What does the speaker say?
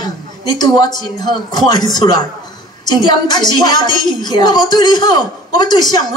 你对我真好，看会出来。这点咱是兄弟，我无对你好，我欲对谁好？